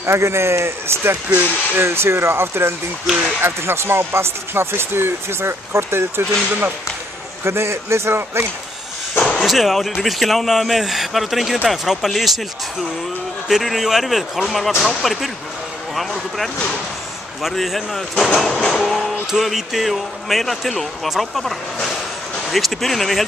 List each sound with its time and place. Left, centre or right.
0.0 s speech: right
7.4 s speech: right
9.2 s a sound: centre
9.5 s speech: centre
13.5 s speech: centre
18.8 s music: centre
19.3 s speech: centre